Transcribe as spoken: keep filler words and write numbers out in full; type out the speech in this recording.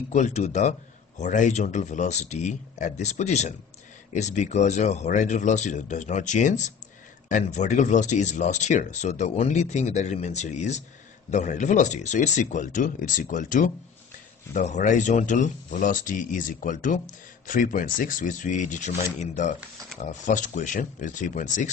Equal to the horizontal velocity at this position. It's because uh, horizontal velocity does not change and vertical velocity is lost here. So the only thing that remains here is the horizontal velocity. So it's equal to it's equal to the horizontal velocity is equal to three point six, which we determined in the uh, first question, is three point six.